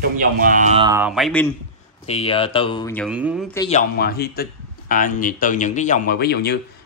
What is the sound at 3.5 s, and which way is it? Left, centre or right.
Speech, centre.